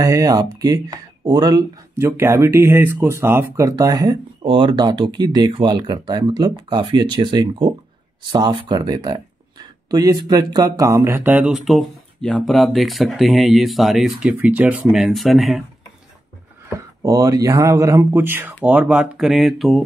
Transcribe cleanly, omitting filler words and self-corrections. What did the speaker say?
है, आपके ओरल जो कैविटी है इसको साफ करता है और दांतों की देखभाल करता है, मतलब काफ़ी अच्छे से इनको साफ कर देता है। तो ये इस ब्रश का काम रहता है दोस्तों। यहाँ पर आप देख सकते हैं ये सारे इसके फीचर्स मेंशन हैं। और यहाँ अगर हम कुछ और बात करें तो।